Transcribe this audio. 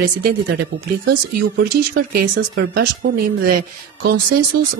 Presidentit të Republikës iu përgjigj kërkesës për bashkëpunim dhe konsensus.